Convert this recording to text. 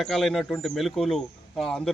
రకాలైనటువంటి మెలకువలు అందరూ.